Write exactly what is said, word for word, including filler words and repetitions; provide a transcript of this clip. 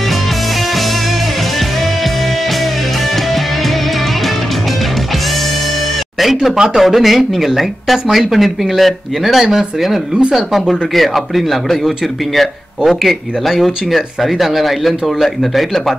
Title பார்த்த உடனே நீங்க லைட்டா ஸ்மைல் பண்ணிருப்பீங்களே, என்னடா இவன் சரியான லூசா இருப்பான் போல் இருக்கே அப்படின்லாம் கூட யோசிச்சிருப்பீங்க. ஓகே, இதெல்லாம் யோசிச்சிங்க, சரிதாங்க, நான் இல்லைன்னு சொல்லல. இந்த டைட்டில பார்த்து